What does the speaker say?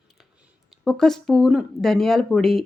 ఒక స్పూను ధనియాల పొడి.